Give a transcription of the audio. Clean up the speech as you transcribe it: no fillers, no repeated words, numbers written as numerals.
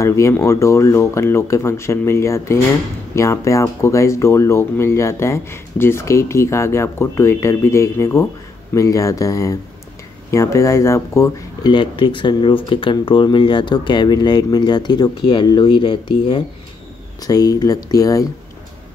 RVM और door lock unlock के function मिल जाते हैं। यहाँ पे आपको guys door lock मिल जाता है, जिसके ही ठीक आगे आपको ट्विटर भी देखने को मिल जाता है। यहाँ पे गाइस आपको इलेक्ट्रिक सनरूफ के कंट्रोल मिल जाते हैं और कैबिन लाइट मिल जाती है जो कि येलो ही रहती है, सही लगती है गाइस।